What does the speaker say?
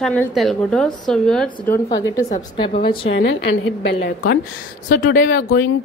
Channel Telugu. So viewers, don't forget to subscribe our channel and hit bell icon. So today we are going